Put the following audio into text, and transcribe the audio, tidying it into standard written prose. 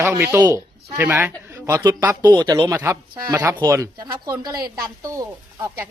ห้องมีตู้ใช่ไหมพอสุดปั๊บตู้จะล้มมาทับ ใช่ มาทับคน จะทับคนก็เลยดันตู้ออกจาก